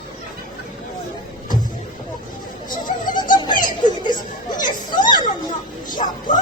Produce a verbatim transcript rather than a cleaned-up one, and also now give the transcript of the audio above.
Що ж ви не допитуєтесь? Мені соромно. Я.